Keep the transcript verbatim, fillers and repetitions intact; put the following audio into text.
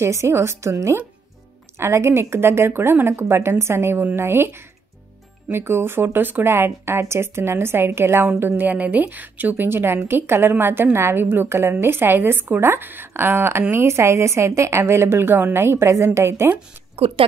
చేసి వస్తుంది. అలాగే నెక్ దగ్గర కూడా మనకు బటన్స్ అనేవి ఉన్నాయి. మీకు ఫొటోస్ కూడా యాడ్ యాడ్ చేస్తున్నాను సైడ్కి ఎలా ఉంటుంది అనేది చూపించడానికి. కలర్ మాత్రం navy blue colour ఉంది. సైజెస్ కూడా అన్ని సైజెస్ అయితే అవైలబుల్గా ఉన్నాయి ప్రజెంట్ అయితే. కుర్తా.